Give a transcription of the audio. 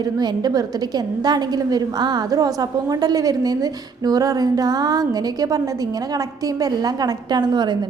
എന്റെ ബർത്ത്ഡേക്ക് എന്താണെങ്കിലും വരും. ആ അത് റോസാപ്പൂവും കൊണ്ടല്ലേ വരുന്നതെന്ന് നൂറ പറയുന്നുണ്ട്. ആ അങ്ങനെയൊക്കെ പറഞ്ഞത്, ഇങ്ങനെ കണക്ട് ചെയ്യുമ്പോൾ എല്ലാം കണക്റ്റാണെന്ന് പറയുന്നുണ്ട്.